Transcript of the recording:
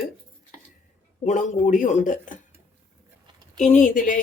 ഗുണം കൂടിയുണ്ട്. ഇനി ഇതിലേക്ക്.